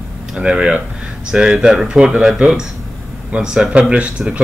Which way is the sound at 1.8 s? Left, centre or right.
Centre.